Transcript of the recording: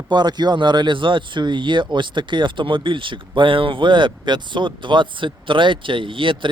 Парк ЮА на реалізацію є ось такий автомобільчик BMW 523 E.